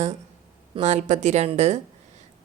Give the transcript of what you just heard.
42.